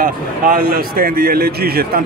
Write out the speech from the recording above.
Al stand di LG c'è tanta